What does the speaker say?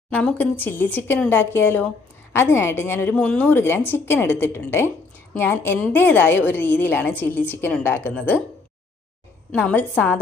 നമുക്കിന്ന് chilli chicken ഉണ്ടാക്കിയാലോ? അതിനായിട്ട് ഞാനൊരു 300 ഗ്രാം ചിക്കൻ എടുത്തിട്ടുണ്ട്. ഞാൻ എന്റേതായ ഒരു രീതിയിലാണ് ചില്ലി ചിക്കൻ ഉണ്ടാക്കുന്നത്. നമ്മൾ